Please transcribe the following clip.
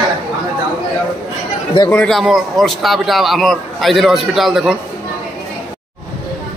ଦେଖୁନ୍, ଏଟା ଆମର ଅଲ୍ ଷ୍ଟାଫ୍, ଏଟା ଆମର ଆଇଥିଲେ ହସ୍ପିଟାଲ, ଦେଖୁନ୍।